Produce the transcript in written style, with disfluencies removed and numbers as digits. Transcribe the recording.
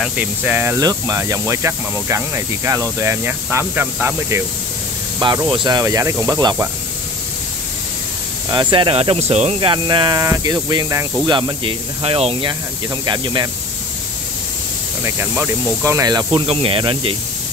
Đang tìm xe lướt mà dòng quay trắc mà màu trắng này thì cứ alo tụi em nhé, 880 triệu, bao rút hồ sơ và giá đấy còn bất lộc ạ. Xe đang ở trong xưởng, các anh kỹ thuật viên đang phủ gầm anh chị, hơi ồn nha, anh chị thông cảm giùm em. Con này cảnh báo điểm mù, con này là full công nghệ rồi anh chị.